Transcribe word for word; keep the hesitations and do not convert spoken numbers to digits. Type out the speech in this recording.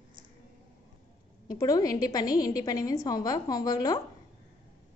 ఇప్పుడు ఇంటి పని. ఇంటి పని మీన్స్ హోంవర్క్. హోంవర్క్లో.